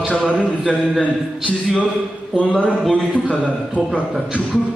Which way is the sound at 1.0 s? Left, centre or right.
Left.